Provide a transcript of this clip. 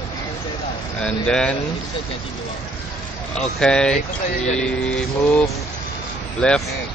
And then, okay, we move left.